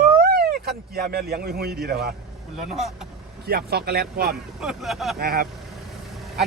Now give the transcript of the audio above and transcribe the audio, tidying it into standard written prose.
ยขั้นเกียร์แม่เลี้ยงหุยๆดีแต่ว่า คุณแล้วเนาะ เคียบช็อกโกแลตพร้อมนะครับ